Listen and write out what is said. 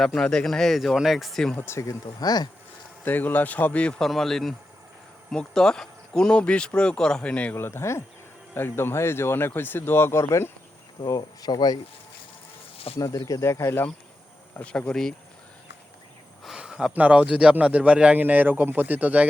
আপনারা দেখেন, হ্যাঁ, এই যে অনেক সিম হচ্ছে কিন্তু, হ্যাঁ। তো এগুলা সবই ফরমালিন মুক্ত, কোনো বিষ প্রয়োগ করা হয়নি এগুলোতে, হ্যাঁ, একদম। হ্যাঁ, এই যে অনেক হয়েছে, দোয়া করবেন। তো সবাই আপনাদেরকে দেখাইলাম, আশা করি আপনারাও যদি আপনাদের বাড়ির আঙিনায় এরকম পতিত জায়গা।